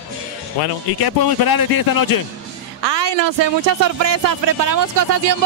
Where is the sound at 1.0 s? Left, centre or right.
Left.